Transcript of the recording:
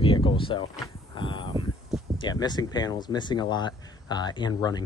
Vehicle. So yeah, missing panels, missing a lot, and running.